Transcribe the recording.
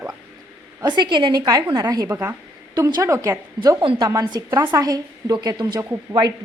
असे केल्याने काय होणार आहे बघा, तुमच्या डोक्यात जो कोणता मानसिक त्रास आहे, डोक्यात तुमच्या खूप वाईट.